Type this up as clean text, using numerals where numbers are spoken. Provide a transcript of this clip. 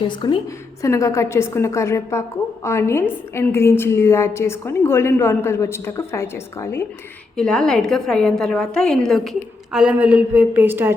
చేసుకుని సన్నగా కట్ చేసుకున్న కరివేపాకు, onions and green chillies add చేసుకొని golden brown colour వచ్చేదాకా ఫ్రై చేసుకోవాలి. ఇలా లైట్గా ఫ్రై అయిన తర్వాత ఇందులోకి అల్లం వెల్లుల్లి పేస్ట్ యాడ్.